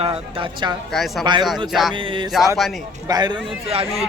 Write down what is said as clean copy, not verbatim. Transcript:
चहा. काय समोसा, बाहेरूनच आम्ही चहा पाणी. बाहेरूनच आम्ही.